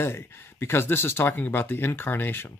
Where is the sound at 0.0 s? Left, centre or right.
Left.